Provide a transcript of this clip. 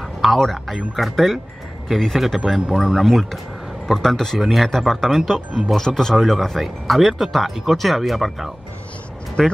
Ahora hay un cartel que dice que te pueden poner una multa. Por tanto, si venís a este apartamento, vosotros sabéis lo que hacéis. Abierto está y coche había aparcado. Pero